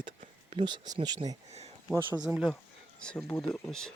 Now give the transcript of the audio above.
Плюс смачний. Ваша земля вся буде ось.